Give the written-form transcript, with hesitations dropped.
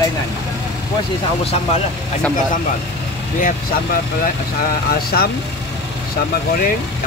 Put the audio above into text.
Kelainan. First is our sambal lah. Sambal. Sambal. We have sambal asam, sambal goreng.